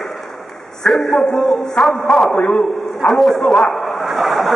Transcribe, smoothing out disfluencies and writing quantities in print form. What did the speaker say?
戦国三パーというあの人は。